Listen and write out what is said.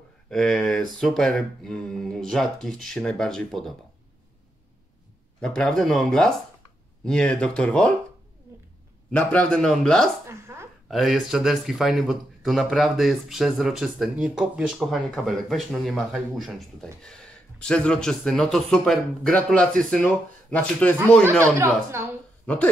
super rzadkich ci się najbardziej podoba? Naprawdę Neon Blast? Nie Dr. Volt? Naprawdę Neon Blast? Aha. Ale jest czaderski fajny, bo to naprawdę jest przezroczyste. Nie kopiesz, kochanie, kabelek. Weź no nie machaj, usiądź tutaj. Przezroczysty, no to super. Gratulacje, synu. Znaczy to jest mój Neon Blast. No ty.